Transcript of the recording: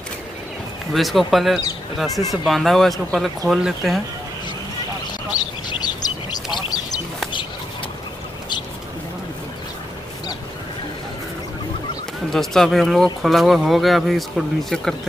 अब इसको पहले रस्सी से बांधा हुआ है, इसको पहले खोल लेते हैं। दोस्तों अभी हम लोग को खोला हुआ हो गया, अभी इसको नीचे करते।